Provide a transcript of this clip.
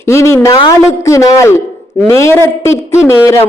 இனி நாளுக்கு நாள், நேரத்திற்கு நேரம்.